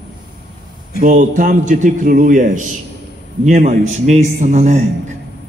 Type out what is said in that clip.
Bo tam, gdzie Ty królujesz, nie ma już miejsca na lęk.